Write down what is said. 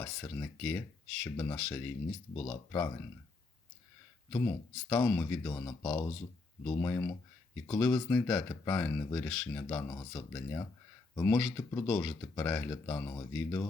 Сірники, щоб наша рівність була правильною. Тому ставимо відео на паузу, думаємо, і коли ви знайдете правильне вирішення даного завдання, ви можете продовжити перегляд даного відео.